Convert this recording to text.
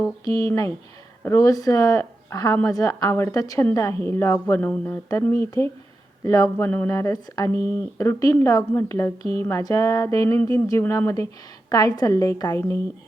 की नाही, रोज हा माझा आवडता छंद आहे लॉग बनवणं, तर मी इथे लॉग बनवणारच. आणि रुटीन लॉग म्हटलं की माझ्या दैनंदिन जीवनामध्ये काय चाललं आहे, काय नाही.